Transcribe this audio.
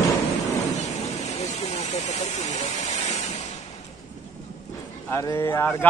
अरे यार।